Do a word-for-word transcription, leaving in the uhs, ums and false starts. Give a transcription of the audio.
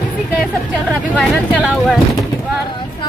इसी का ये सब चल रहा है, अभी वायरल चला हुआ है। बार।